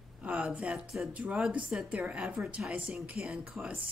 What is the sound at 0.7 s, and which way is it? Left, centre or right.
Speech, centre.